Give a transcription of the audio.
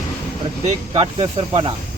प्रत्येक काटकसरपणा.